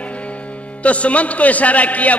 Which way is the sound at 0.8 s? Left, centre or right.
Left.